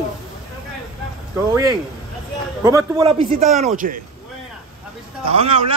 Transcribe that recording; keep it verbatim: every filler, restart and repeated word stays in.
¿Todo bien? ¿Cómo estuvo la pisita de anoche? Buena. La pisita. Estaban hablando.